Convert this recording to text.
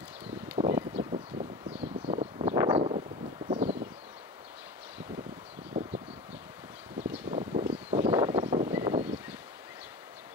(no speech)